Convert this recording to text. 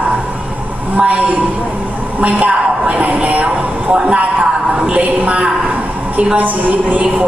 ไม่กล้าออกไปไหนแล้ว เพราะหน้าตามันเละมาก คิดว่าชีวิตนี้คง